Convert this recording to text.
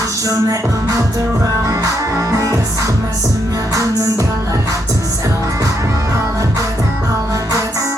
부셔내 another round. 네 가슴에 스며드는 칼날 같은 sound. I like that, I like that.